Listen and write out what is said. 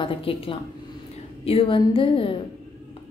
வதக்கிக்கலாம். இது வந்து.